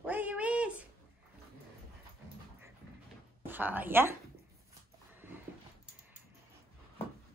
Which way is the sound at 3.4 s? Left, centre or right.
Centre.